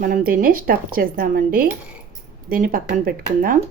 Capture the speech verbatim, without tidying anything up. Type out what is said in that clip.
మనం దీన్ని స్టఫ్ చేద్దామండి. దీన్ని పక్కన పెట్టుకుందాం.